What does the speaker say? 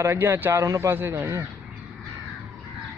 اڳيان چار هن پاسي کان ائين.